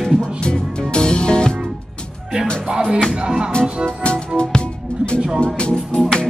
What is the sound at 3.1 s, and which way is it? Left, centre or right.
Music, right.